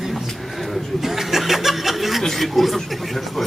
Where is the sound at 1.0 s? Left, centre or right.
Centre.